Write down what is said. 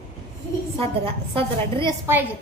सदरा सदरा ड्रेस पाहिजे.